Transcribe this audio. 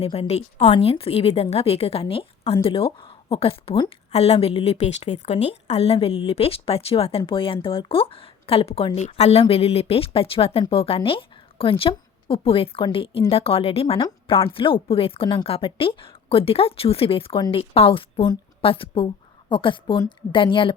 ఇవ్వండి. ఆనియన్స్ ఈ విధంగా వేగగానే అందులో ఒక స్పూన్ అల్లం వెల్లుల్లి పేస్ట్ వేసుకొని అల్లం వెల్లుల్లి పేస్ట్ పచ్చివాసన పోయేంత వరకు కలుపుకోండి. అల్లం వెల్లుల్లి పేస్ట్ పచ్చివాసన పోగానే కొంచెం ఉప్పు వేసుకోండి. ఇందాక ఆల్రెడీ మనం ప్రాన్స్లో ఉప్పు వేసుకున్నాం కాబట్టి కొద్దిగా చూసి వేసుకోండి. పావు స్పూన్ పసుపు, ఒక స్పూన్ ధనియాల.